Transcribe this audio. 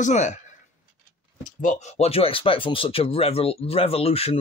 Isn't it? But what do you expect from such a revolutionary